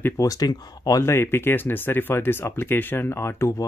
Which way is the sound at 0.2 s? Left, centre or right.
Left.